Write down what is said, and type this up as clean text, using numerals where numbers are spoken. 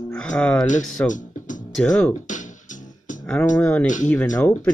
Oh, it looks so dope. I don't want to even open